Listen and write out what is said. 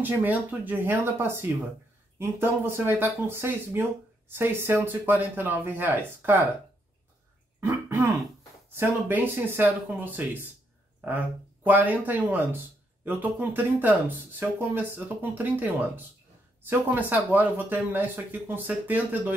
Rendimento de renda passiva. Então você vai estar com R$ 6.649. Cara, sendo bem sincero com vocês, 41 anos. Eu tô com 30 anos. Se eu começar, eu tô com 31 anos. Se eu começar agora, eu vou terminar isso aqui com 72